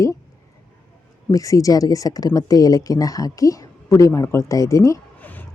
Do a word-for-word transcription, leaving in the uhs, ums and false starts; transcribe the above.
Mixie ಜಾರ್ಗೆ ಸಕ್ಕರೆ ಮತ್ತು ಏಲಕ್ಕಿನ ಹಾಕಿ ಪುಡಿ ಮಾಡ್ಕೊಳ್ತಾ ಇದ್ದೀನಿ.